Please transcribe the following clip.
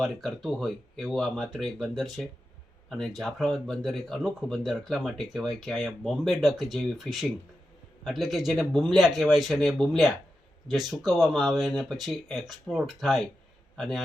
કરતું હોય એવું આ માત્ર એક બંદર છે. અને જાફરાબાદ બંદર એક અનોખું બંદર એટલા માટે કહેવાય કે અહીંયા બોમ્બે ડક જેવી ફિશિંગ, એટલે કે જેને બુમલિયા કહેવાય છે, અને એ બુમલિયા જે સૂકવવામાં આવે અને પછી એક્સપોર્ટ થાય અને.